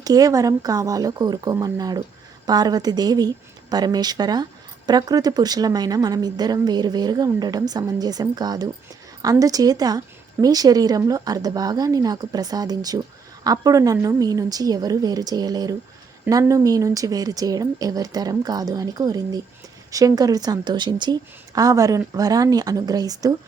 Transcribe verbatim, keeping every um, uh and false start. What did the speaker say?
ఏ వరం కావాలో కోరుకోమన్నాడు. పార్వతీదేవి, పరమేశ్వర, ప్రకృతి పురుషులమైన మనమిద్దరం వేరువేరుగా ఉండటం సమంజసం కాదు. అందుచేత మీ శరీరంలో అర్ధభాగాన్ని నాకు ప్రసాదించు. అప్పుడు నన్ను మీ నుంచి ఎవరూ వేరు చేయలేరు. నన్ను మీ నుంచి వేరు చేయడం ఎవరి తరం కాదు అని కోరింది. శంకరుడు సంతోషించి ఆ వరు వరాన్ని అనుగ్రహిస్తూ.